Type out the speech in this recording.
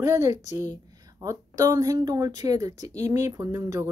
해야 될지, 어떤 행동을 취해야 될지 이미 본능적으로.